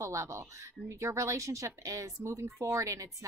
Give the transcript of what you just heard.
Level. Your relationship is moving forward and it's